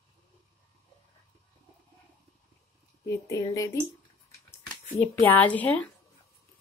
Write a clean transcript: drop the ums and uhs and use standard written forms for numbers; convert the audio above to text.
ये तेल दे दी। ये प्याज है।